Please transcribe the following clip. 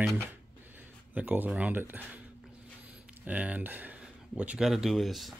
That goes around it. And what you got to do is